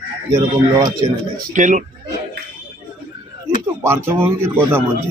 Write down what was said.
যেরকম লড়াচ্ছেন ইলেকশন। এই তো পার্থ ভৌমিকের কথা বলছি।